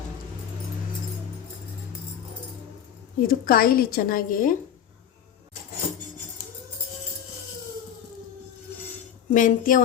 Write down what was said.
ಇದು ಕಾಯಿಲಿ ಚೆನ್ನಾಗಿ. ಮೆಂತ್ಯ.